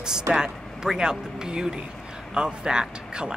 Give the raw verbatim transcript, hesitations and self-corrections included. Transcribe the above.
That bring out the beauty of that collection.